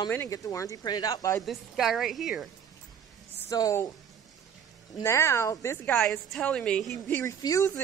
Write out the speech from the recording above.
Come in and get the warranty printed out by this guy right here. So now this guy is telling me he refuses.